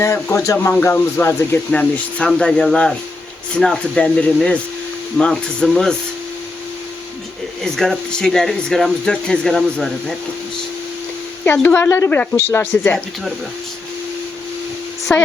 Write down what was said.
Koca mangalımız vardı gitmemiş, sandalyeler, sinaltı demirimiz, mantızımız, ızgara şeyleri, ızgaramız, dört tane ızgaramız vardı, hep gitmiş. Ya duvarları bırakmışlar size. Hep duvarı bırakmışlar.